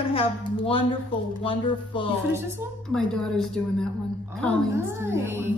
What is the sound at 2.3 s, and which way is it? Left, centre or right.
A woman's voice, centre.